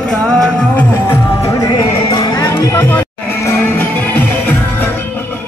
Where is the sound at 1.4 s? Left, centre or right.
Left.